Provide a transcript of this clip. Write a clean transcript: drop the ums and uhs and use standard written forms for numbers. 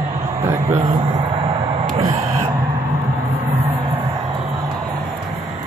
Backbone.